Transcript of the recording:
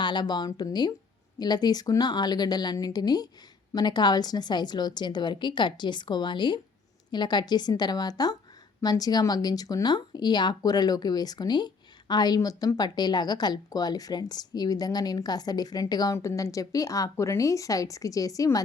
చాలా బాగుంటుంది. ఇలా తీసుకున్న ఆలుగడ్డలన్నింటినీ మనకు కావాల్సిన సైజులో వచ్చేంత వరకు కట్ చేసుకోవాలి. ఇలా కట్ చేసిన తర్వాత మంచిగా మగ్గించుకున్న ఈ ఆకుకూరలోకి వేసుకుని ఆయిల్ మొత్తం పట్టేలాగా కలుపుకోవాలి ఫ్రెండ్స్. ఈ విధంగా నేను కాస్త డిఫరెంట్గా ఉంటుందని చెప్పి ఆకుకూరని సైడ్స్కి చేసి.